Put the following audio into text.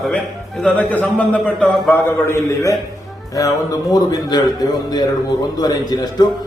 ಇದು ಅದಕ್ಕೆ ಸಂಬಂಧಪಟ್ಟ ಭಾಗಗಳು ಇಲ್ಲಿವೆ. ಒಂದು 3 ಬಿಂದು ಹೇಳ್ತೇವೆ, 1 2 3, 1.5 ಇಂಚಿನಷ್ಟು.